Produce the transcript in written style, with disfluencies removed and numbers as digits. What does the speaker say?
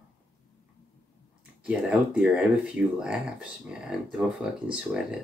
Get out there, have a few laughs, man. Don't fucking sweat it.